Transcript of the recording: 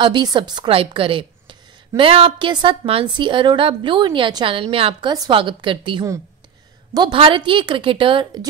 अभी सब्सक्राइब करें। मैं आपके साथ Mansi Arora blue India channel में आपका स्वागत करती हूं। वो भारतीय क्रिकेटर।